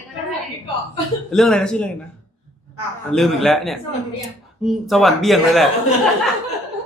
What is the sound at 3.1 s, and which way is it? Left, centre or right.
A man's voice, centre.